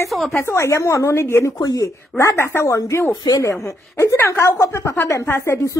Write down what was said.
Sɛ wɔpɛ sɛ wɔyɛ ma ɔno ne deɛ no kɔ yie, rather sɛ wɔndwen wo feeling ho. Nti na nka wokɔpɛ Papa Bɛmpa asɛ di so.